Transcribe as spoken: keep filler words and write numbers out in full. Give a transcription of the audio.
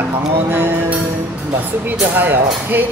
광어는 한번 수비드 하여.